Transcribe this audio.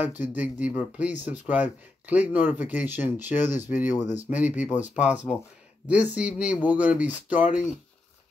To Dig Deeper, please subscribe, click notification, and share this video with as many people as possible. This evening, we're going to be starting.